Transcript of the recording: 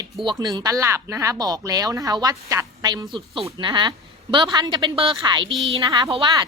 บวก1ตลับนะคะ บอกแล้วนะคะว่าจัดเต็มสุดๆนะคะ เบอร์พันจะเป็นเบอร์ขายดีนะคะ เพราะว่า